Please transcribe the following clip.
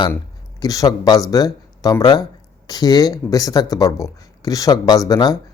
কৃষক বাঁচবে তো আমরা খেয়ে বেঁচে থাকতে পারবো, কৃষক বাঁচবে না।